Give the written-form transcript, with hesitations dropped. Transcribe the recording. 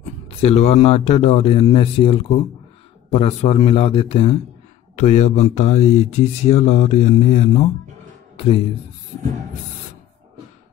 Silver nitrate और NaCl को परस्पर मिला देते हैं तो यह बनता है AgCl और NaNO3।